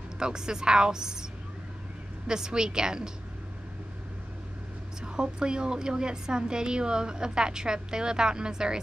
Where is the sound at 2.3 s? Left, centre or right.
Centre.